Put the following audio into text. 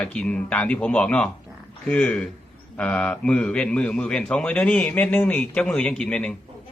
กินตามที่ผมบอกเนาะ จ้ะ คือ มือเว้นมือมือเว้นสองมือเดี๋ยวนี้เม็ดหนึงนี่จักมือยังกินเม็ดหนึง